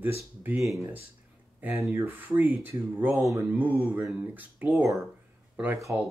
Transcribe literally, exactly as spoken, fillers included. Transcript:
This beingness, and you're free to roam and move and explore what I call